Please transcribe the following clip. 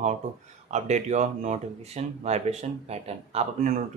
How to update your notification vibration pattern. आप अपने